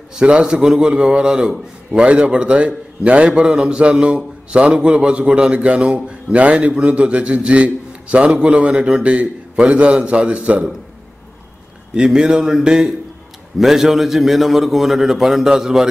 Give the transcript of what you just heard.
స్థిరాస్తి కొనుగోలు వ్యవహారాలు వాయిదా పడతాయి. న్యాయపరమైన అంశాలను సానుకూలపరచుకోవడానికి గాను న్యాయ నిపుణులతో చర్చించి సానుకూలమైనటువంటి ఫలితాలను సాధిస్తారు. ఈ మీనం నుండి మేషం నుంచి మీనం వరకు ఉన్నటువంటి 12 రాసుల వారి.